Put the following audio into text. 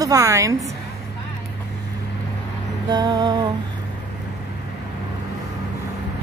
The vines. Though.